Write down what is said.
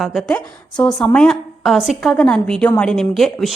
ಆಗುತ್ತೆ. ಸೊ ಸಮಯ ಸಿಕ್ಕಾಗ ನಾನು ವಿಡಿಯೋ ಮಾಡಿ ನಿಮಗೆ.